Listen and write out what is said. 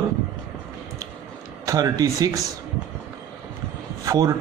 36, 40.